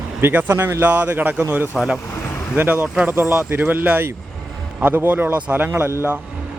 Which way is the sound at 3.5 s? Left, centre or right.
Right.